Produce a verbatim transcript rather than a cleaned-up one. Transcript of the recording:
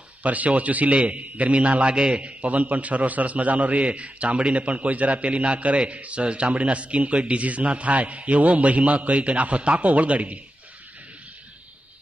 પરસેવો ચૂસી લે, ગરમી ના લાગે, પવન પણ સરસ સરસ મજાનો રે, ચામડીને પણ કોઈ જરા પેલી ના કરે, ચામડીના સ્કિન કોઈ ડિઝીઝ ના થાય, એવો મહિમા કઈ કઈ આખો તાકો વળગાડી દે.